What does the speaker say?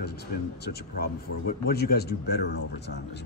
Because it's been such a problem for you. What did you guys do better in overtime?